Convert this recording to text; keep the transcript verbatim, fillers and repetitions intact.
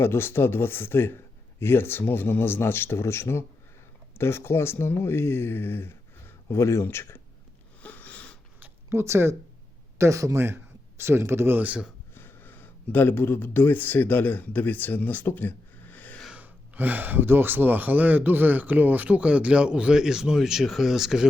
До ста двадцяти герц можна назначити вручну. Теж класно, ну і волюмчик. Ну, це те, що ми сьогодні подивилися. Далі буду дивитися і далі дивитися наступні. В двох словах. Але дуже кльова штука для уже існуючих, е, скажімо,